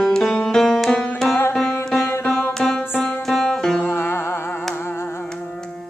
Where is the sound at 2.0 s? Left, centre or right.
Left.